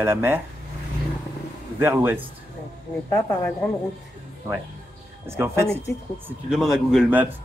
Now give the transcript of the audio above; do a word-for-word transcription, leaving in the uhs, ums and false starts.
La mer vers l'ouest. Mais pas par la grande route. Ouais. Parce qu'en fait, si, Prends les petites routes. Si tu demandes à Google Maps.